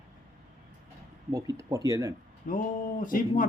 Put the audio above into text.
บ่ผิดพอเทียนนั่น โอ้ 10 งวด